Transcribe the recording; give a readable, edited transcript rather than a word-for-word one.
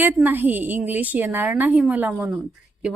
येत नाही, इंग्लिश येणार नाही मला म्हणून. किंवा.